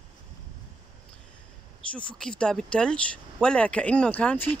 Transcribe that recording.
شوفوا كيف داب الثلج ولا كأنه كان في.